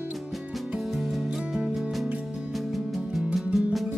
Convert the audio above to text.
(no speech)